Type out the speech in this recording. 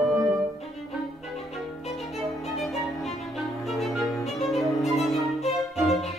(no speech)